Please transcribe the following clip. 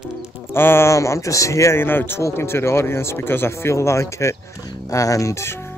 I'm just here, you know, talking to the audience because I feel like it, and